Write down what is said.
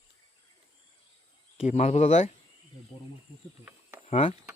কি মাছ বোঝা যায়? হ্যাঁ।